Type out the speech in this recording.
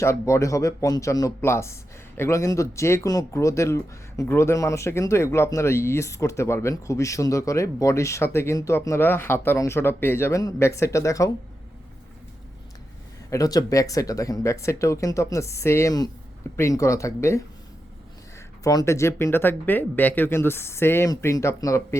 আর body হবে 55 plus. এগুলো কিন্তু যে কোনো গ্রোথের মানুষে কিন্তু এগুলো আপনারা ইউজ করতে পারবেন খুবই সুন্দর করে। বডির সাথে কিন্তু আপনারা হাতার অংশটা পেয়ে যাবেন। ব্যাক সাইডটা দেখাও, এটা হচ্ছে ব্যাক সাইডটা দেখেন, ব্যাক সাইডটাও কিন্তু আপনার সেম প্রিন্ট করা থাকবে। ফ্রন্টে যে প্রিন্টটা থাকবে ব্যাকেও কিন্তু সেম প্রিন্ট আপনারা পেয়ে।